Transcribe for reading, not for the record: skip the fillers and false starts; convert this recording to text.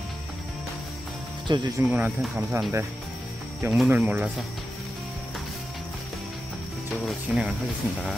붙여주신 분한테는 감사한데 영문을 몰라서 이쪽으로 진행을 하겠습니다.